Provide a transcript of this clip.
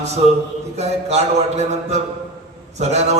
माणसं ती काय कार्ड वाटल्यानंतर सगळ्यांना.